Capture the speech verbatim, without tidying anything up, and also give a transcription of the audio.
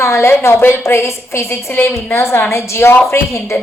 നാല് Nobel prize ഫിസിക്സിലെ winners ആണ് ജിയോഫ്രി Hinton.